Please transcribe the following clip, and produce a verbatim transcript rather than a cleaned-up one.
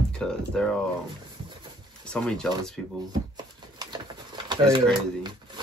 Cause they're all so many jealous people. It's yeah. crazy.